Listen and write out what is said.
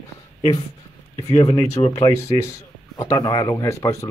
If you ever need to replace this, I don't know how long they're supposed to